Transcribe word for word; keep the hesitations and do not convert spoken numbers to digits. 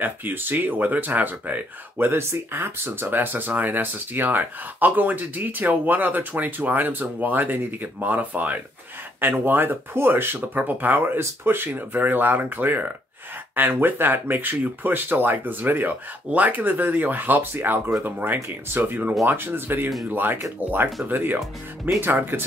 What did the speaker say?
F P U C or whether it's hazard pay, whether it's the absence of S S I and S S D I. I'll go into detail what other twenty-two items and why they need to get modified, and why the push of the Purple Power is pushing very loud and clear. And with that, make sure you push to like this video. Liking the video helps the algorithm ranking. So if you've been watching this video and you like it, like the video. Meantime, consider